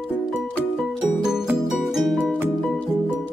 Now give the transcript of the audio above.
(no speech)